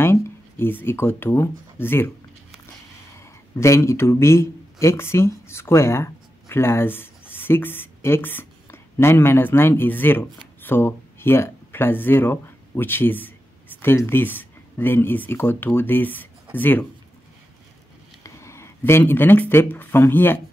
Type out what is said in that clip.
9 is equal to 0. Then it will be x square plus 6x, 9 minus 9 is 0, so here plus 0, which is still this, then is equal to this 0. Then in the next step, from here.